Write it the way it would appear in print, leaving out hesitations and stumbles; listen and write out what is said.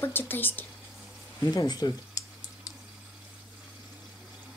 По-китайски. Не помню, что это.